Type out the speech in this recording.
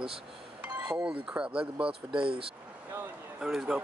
Holy crap, ladybug for days. There it is, go.